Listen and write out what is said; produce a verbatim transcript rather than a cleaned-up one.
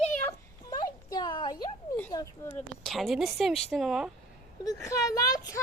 Yapma ya. Yapmayacağız böyle bir şey. Kendin istemiştin ama. Bu kadar.